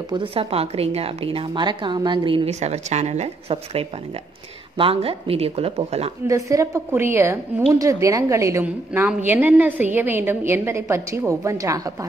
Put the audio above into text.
புதுசாக பார்க்குறீங்க அப்படின்னா மறக்காமல் கிரீன்வேஸ் அவர் சேனலை சப்ஸ்கிரைப் பண்ணுங்கள். வாங்க வீடியோக்குள்ளே போகலாம். இந்த சிறப்புக்குரிய 3 தினங்களிலும் நாம் என்னென்ன செய்ய வேண்டும் என்பதை பற்றி ஒவ்வொன்றாக பார்க்கலாம்.